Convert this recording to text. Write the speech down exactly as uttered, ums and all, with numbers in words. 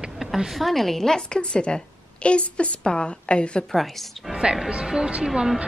And finally, let's consider, is the spa overpriced? So it was forty-one.